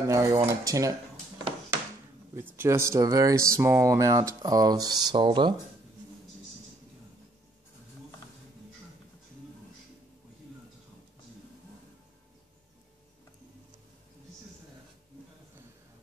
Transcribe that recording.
Now you want to tin it with just a very small amount of solder.